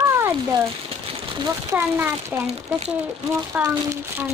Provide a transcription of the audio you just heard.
God! Buksan natin kasi mukhang